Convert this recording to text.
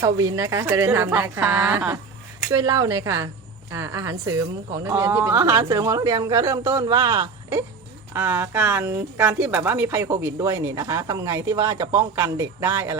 ทวินนะคะ เจริญธรรมนะคะ ช่วยเล่าหน่อยค่ะอาหารเสริมของนักเรียนที่เป็น อาหารเสริมของโรงเรียนก็เริ่มต้นว่าเอ๊ะ การที่แบบว่ามีภัยโควิดด้วยนี่นะคะทำไงที่ว่าจะป้องกันเด็กได้อะไร